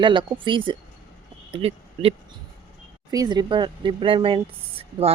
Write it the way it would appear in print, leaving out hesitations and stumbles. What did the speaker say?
పిల్లలకు fee reimbursement ద్వారా.